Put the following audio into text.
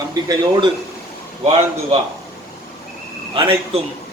நம்பிக்கையோடு வாழ்ந்து வா. அனைத்தும்.